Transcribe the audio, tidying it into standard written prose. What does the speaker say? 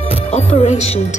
Operation.